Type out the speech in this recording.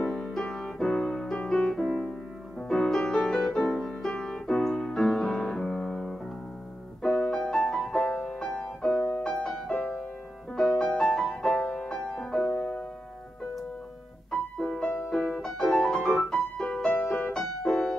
(no speech)